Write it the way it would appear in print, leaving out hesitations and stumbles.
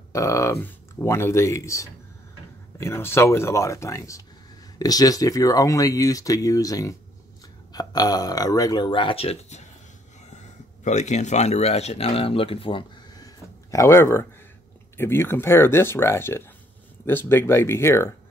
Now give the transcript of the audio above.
one of these. You know, so is a lot of things. It's just if you're only used to using a regular ratchet, probably can't find a ratchet now that I'm looking for them. However, if you compare this ratchet, this big baby here,